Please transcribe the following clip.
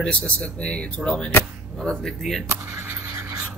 Discuss करते हैं। ये थोड़ा मैंने गलत लिख दिया है।